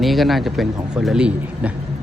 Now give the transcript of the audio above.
นี้ก็น่าจะเป็นของเฟอร์รารี่นะ